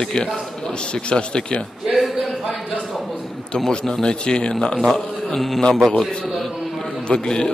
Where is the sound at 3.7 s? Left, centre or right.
Left.